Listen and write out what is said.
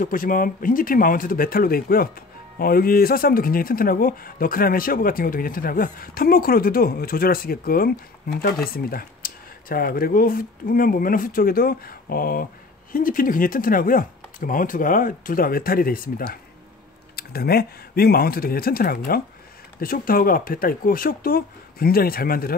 보시면 hinge pin mount도 metal로 되어 있고요. 여기 서스암도 굉장히 튼튼하고 knuckle arm의 shear bar 같은 경우도 굉장히 튼튼하고요. Turnbuckle rod도 조절할 수 있게끔 따로 되어 있습니다. 자, 그리고 후면 보면은 후쪽에도 hinge pin도 굉장히 튼튼하고요. 그 mount가 둘 다 metal이 되어 있습니다. 그 다음에 wing mount도 굉장히 튼튼하고요. 쇼크 타워가 앞에 딱 있고 쇼크도 굉장히 잘 만드는.